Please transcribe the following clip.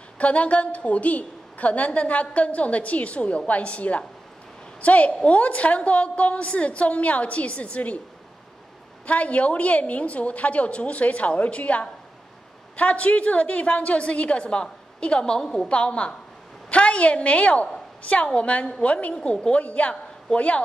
可能跟土地，可能跟他耕种的技术有关系了。所以吴城国公事宗庙祭祀之礼，他游猎民族，他就逐水草而居啊。他居住的地方就是一个什么？一个蒙古包嘛。他也没有像我们文明古国一样，我要。